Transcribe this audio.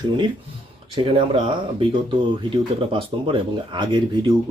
শ্রেণীর। সেখানে আমরা বিগত ভিডিওতে আমরা 5 নম্বর এবং আগের ভিডিও।